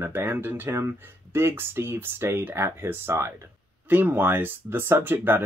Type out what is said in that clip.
Abandoned him, Big Steve stayed at his side. Theme-wise, the subject that